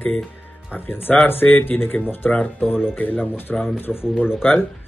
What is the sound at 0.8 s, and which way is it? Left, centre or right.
Music, left.